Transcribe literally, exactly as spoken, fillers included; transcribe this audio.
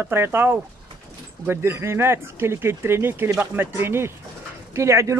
طريطاو وقدوا الحميمات، كاين اللي كيتريني، كاين اللي باقي ما ترينيش، كاين اللي عنده.